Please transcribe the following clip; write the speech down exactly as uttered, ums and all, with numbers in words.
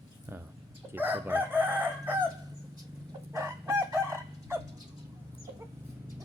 อ้าวจิบเข้าไป